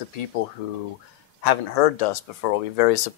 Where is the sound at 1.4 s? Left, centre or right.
Left.